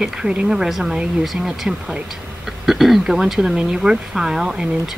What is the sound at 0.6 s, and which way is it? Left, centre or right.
Speech, centre.